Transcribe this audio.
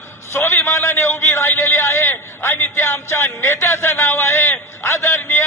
स्वाभिमानाने उभी राहिलेली आहे आणि ते आमच्या नेत्याचं नाव आहे आदरणीय.